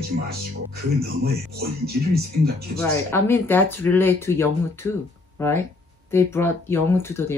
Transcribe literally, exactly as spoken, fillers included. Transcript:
마시고 그 너머의 본질을 생각해 주세요. Right. I mean, that's related to Youngwoo too, right? They brought Youngwoo to the.